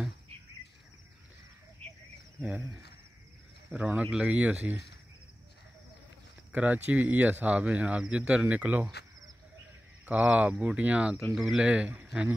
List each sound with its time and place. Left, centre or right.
2.4 s speech: centre
6.5 s speech: centre
10.0 s speech: centre
11.3 s speech: centre
11.6 s speech: centre